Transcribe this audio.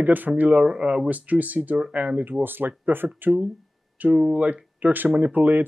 I got familiar with Treesitter, and it was like perfect tool to actually manipulate